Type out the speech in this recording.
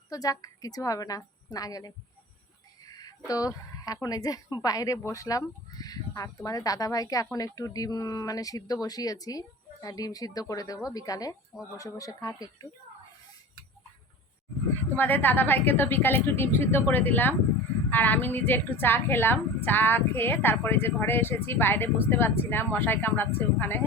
তো যাক, কিছু হবে না না গেলে। তো এখন এই যে বাইরে বসলাম, আর তোমাদের দাদাভাইকে এখন একটু ডিম মানে সিদ্ধ বসিয়েছি, ডিম সিদ্ধ করে দেবো বিকালে, ও বসে বসে খাক একটু। তোমাদের দাদাভাইকে তো বিকালে একটু ডিম সিদ্ধ করে দিলাম, আর আমি নিজে একটু চা খেলাম। চা খেয়ে তারপরে যে ঘরে এসেছি, বাইরে বসতে পারছি না, মশাই কামড়াচ্ছে ওখানে।